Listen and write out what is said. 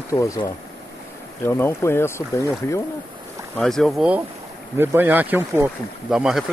Ó. Eu não conheço bem o rio, né? Mas eu vou me banhar aqui um pouco, dar uma reflexão.